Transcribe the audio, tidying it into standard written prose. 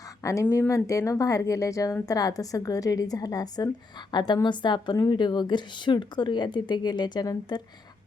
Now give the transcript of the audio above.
आणि मी म्हणते ना, बाहेर गेल्याच्या नंतर आता सगळं रेडी झालं असेल, आता मस्त आपण व्हिडिओ वगैरे शूट करूया तिथे गेल्याच्या नंतर.